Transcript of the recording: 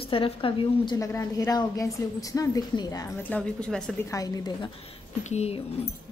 उस तरफ का व्यू मुझे लग रहा है अंधेरा हो गया, इसलिए कुछ ना दिख नहीं रहा है, मतलब अभी कुछ वैसा दिखाई नहीं देगा क्योंकि।